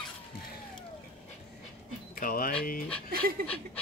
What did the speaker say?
かわいい。